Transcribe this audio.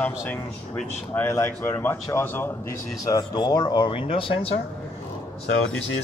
Something which I like very much also. This is a door or window sensor. So this is